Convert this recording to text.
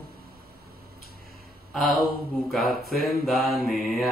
Hau bukatzen danean.